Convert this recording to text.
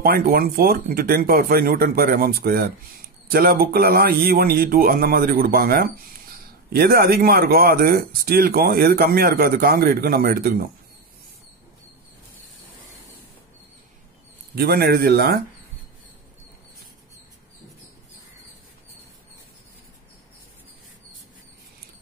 0.14 into 10 power 5 newton per mm square. சில புக்கிலலாம் E1 E2 அந்த மாதிரி கொடுப்பாங்க. எது அதிகமாக இருக்கோ அது ஸ்டீலுக்கும், எது கம்மியாக இருக்கோ அது காங்கிரீட்டுக்கும் நம்ம எடுத்துக்கணும். கிவன் எழுதிடலாம்.